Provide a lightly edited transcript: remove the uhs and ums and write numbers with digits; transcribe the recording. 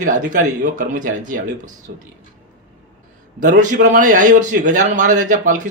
अधिकारी व कर्मचाऱ्यांची यावेळी उपस्थित होती. दरवर्षीप्रमाणे याही वर्षी गजानन महाराजांच्या पालखी.